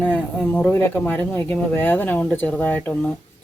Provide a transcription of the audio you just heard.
മുറിവിലൊക്കെ മരുന്ന് വയ്ക്കുമ്പോൾ വേദന കൊണ്ട് ചെറുതായിട്ടൊന്ന്.